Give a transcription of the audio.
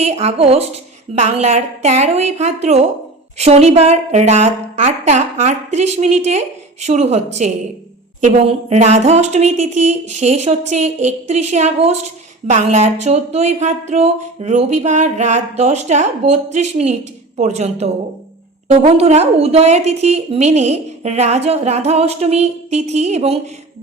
August বাংলার 13ই ভাদ্র শনিবার রাত 8টা 38 মিনিটে শুরু হচ্ছে এবং রাধা অষ্টমী তিথি শেষ হচ্ছে 31শে আগস্ট বাংলার 14ই ভাদ্র রবিবার রাত 10টা 32 মিনিট পর্যন্ত। তো বন্ধুরা, উদয়া তিথি মেনে রাধা অষ্টমী তিথি এবং